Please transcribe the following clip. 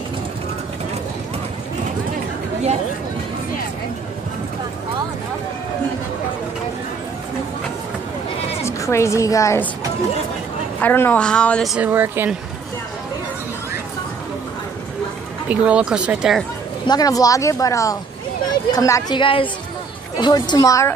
This is crazy, you guys. I don't know how this is working. Big roller coaster right there. I'm not gonna vlog it, but I'll come back to you guys or tomorrow.